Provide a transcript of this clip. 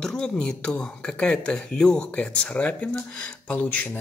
Подробнее, то какая-то легкая царапина, полученная.